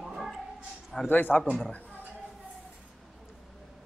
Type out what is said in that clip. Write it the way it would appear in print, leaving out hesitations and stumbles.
அடுத்த வாய் சாப்பிட்டு வந்துடுறேன்.